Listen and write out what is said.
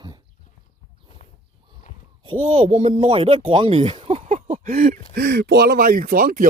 โอ้ บ่แม่นน้อยเด้อกองนี่ พอละว่าอีกสองเที่ย